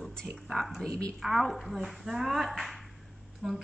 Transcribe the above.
We'll take that baby out like that. Plunk.